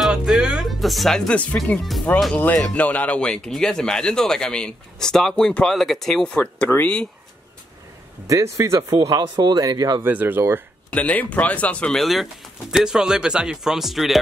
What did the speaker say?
Dude. The size of this freaking front lip. No, not a wing. Can you guys imagine though? Like, I mean, stock wing, probably like a table for three. This feeds a full household, and if you have visitors over. The name probably sounds familiar. This front lip is actually from Street.